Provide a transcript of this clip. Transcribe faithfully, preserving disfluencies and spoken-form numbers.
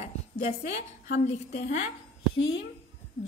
जैसे हम लिखते हैं हीम।